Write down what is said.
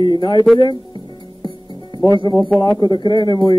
Najbolje. Možemo polako da krenemo.